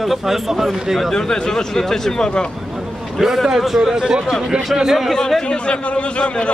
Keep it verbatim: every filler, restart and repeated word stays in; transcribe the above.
Sayın Bakanım bize Dört ay sonra şurada seçim var bak. Dört ay sonra seçim. Herkes, herkes.